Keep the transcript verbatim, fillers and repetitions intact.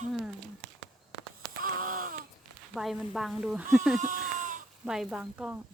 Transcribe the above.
อืม ใบมันบังดู ใบบังกล้อง